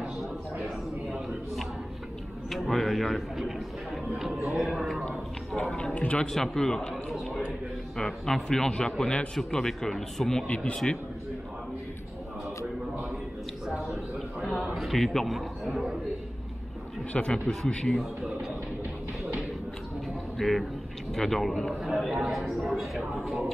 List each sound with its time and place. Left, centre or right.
0.0 s a sound: centre
2.5 s a man's voice: centre
5.1 s a sound: centre
5.9 s speech: centre
6.2 s speech: centre
7.1 s speech: centre
10.4 s speech: centre
13.7 s a sound: centre
14.7 s a man's voice: centre
17.1 s speech: centre
17.9 s speech: centre
20.3 s a man's voice: centre